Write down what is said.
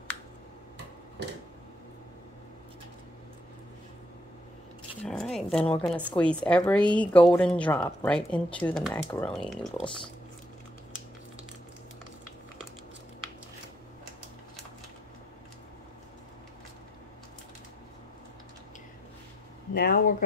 All right, then we're gonna squeeze every golden drop right into the macaroni noodles. Now we're